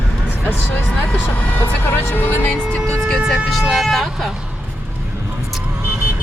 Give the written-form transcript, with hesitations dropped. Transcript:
А що, знаєте що? Оце, коротше, коли на інститутській оця пішла атака.